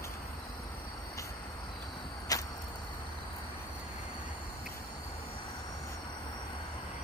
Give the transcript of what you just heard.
(no speech)